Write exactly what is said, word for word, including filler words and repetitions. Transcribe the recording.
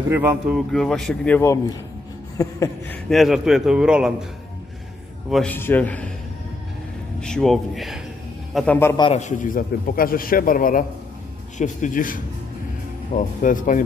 Nagrywam, to był właśnie Gniewomir. Nie, żartuję, to był Roland, właściciel siłowni. A tam Barbara siedzi za tym. Pokażesz się, Barbara? Się wstydzisz? O, to jest pani.